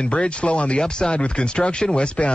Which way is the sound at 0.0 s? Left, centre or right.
Left.